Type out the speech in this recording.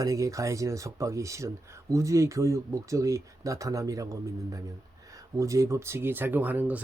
인간에게 가해지는 속박이 실은 우주의 교육 목적의 나타남이라고 믿는다면 우주의 법칙이 작용하는 것을